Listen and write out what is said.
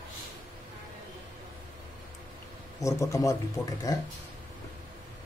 ஒரு பக்கமாக இப்படி போட்டிருக்கேன்.